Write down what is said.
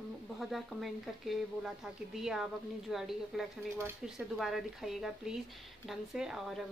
बहुत बार कमेंट करके बोला था कि दी आप अपनी ज्वेलरी का कलेक्शन एक बार फिर से दोबारा दिखाइएगा प्लीज़ ढंग से। और।